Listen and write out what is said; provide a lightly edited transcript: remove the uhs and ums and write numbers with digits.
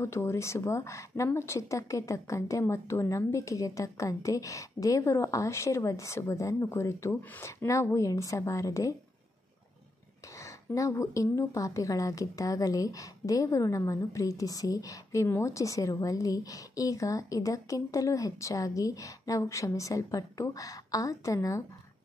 ತೋರಿಸುವ ನಮ್ಮ ಚಿತ್ತಕ್ಕೆ ತಕ್ಕಂತೆ ಮತ್ತು ನಂಬಿಕೆಗೆ ತಕ್ಕಂತೆ ದೇವರು ಆಶೀರ್ವದಿಸುವುದನ್ನು ಕುರಿತು ನಾವು ಎಣಿಸಬಾರದೇ? ನಾವು ಇನ್ನೂ ಪಾಪಿಗಳಾಗಿದ್ದಾಗಲೇ ದೇವರು ನಮ್ಮನ್ನು ಪ್ರೀತಿಸಿ ವಿಮೋಚಿಸಿರುವಲ್ಲಿ, ಈಗ ಇದಕ್ಕಿಂತಲೂ ಹೆಚ್ಚಾಗಿ ನಾವು ಕ್ಷಮಿಸಲ್ಪಟ್ಟು ಆತನ.